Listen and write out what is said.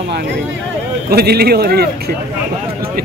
मांग रही है, खुजली हो रही है इसकी।